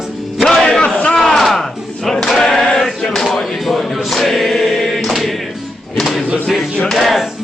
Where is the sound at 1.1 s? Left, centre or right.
Centre.